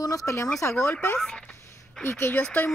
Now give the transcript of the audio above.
Nos peleamos a golpes y que yo estoy.